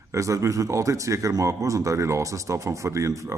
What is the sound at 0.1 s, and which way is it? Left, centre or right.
A man's voice, right.